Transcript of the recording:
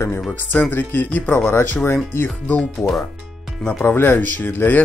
В эксцентрики и проворачиваем их до упора. Направляющие для